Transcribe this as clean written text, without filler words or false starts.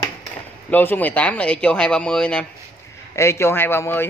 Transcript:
Lô số 18 là Echo 230 nè. Echo 230.